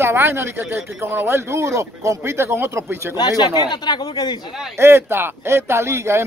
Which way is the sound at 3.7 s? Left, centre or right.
Left.